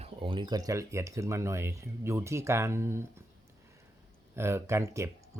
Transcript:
องค์นี้ก็จะละเอียดขึ้นมาหน่อย อยู่ที่การเก็บ